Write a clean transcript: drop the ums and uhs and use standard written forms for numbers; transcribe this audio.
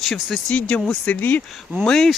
В сусідньому селі ми.